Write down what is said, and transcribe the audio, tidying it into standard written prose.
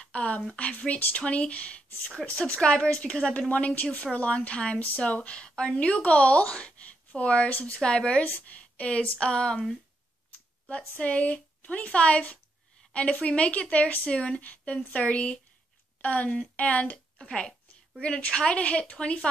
I've reached 20 subscribers because I've been wanting to for a long time. So our new goal for subscribers is, let's say 25, and if we make it there soon, then 30. And okay, we're gonna try to hit 25.